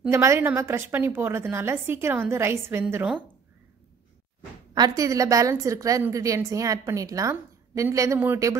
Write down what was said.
இந்த மாதிரி நம்ம க்ரஷ் பண்ணி போடுறதுனால சீக்கிரம் வந்து ரைஸ் வெந்துடும். அடுத்து இதில் பேலன்ஸ் இருக்கிற இன்க்ரீடியன்ட்ஸையும் ஆட் பண்ணிடலாம். 2லேருந்து 3 டேபிள்